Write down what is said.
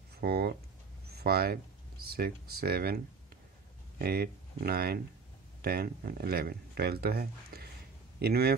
4 5 6 7 8 9 10 and 11 12 तो है। इनमें।